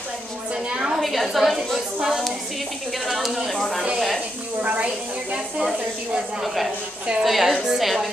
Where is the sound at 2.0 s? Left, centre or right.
Centre.